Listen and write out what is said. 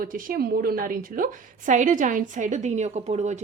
వచ్చేసి 3.5 ఇంచులు. Side joint side దీని యొక్క పొడుగు వచ్చేసి.